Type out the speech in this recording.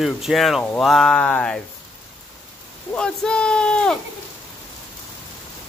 Channel live. What's up?